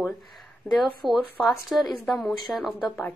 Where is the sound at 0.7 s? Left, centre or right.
Centre.